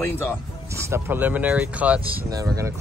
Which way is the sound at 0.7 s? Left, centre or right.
Centre.